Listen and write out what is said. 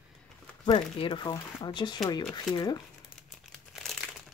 Very beautiful. I'll just show you a few.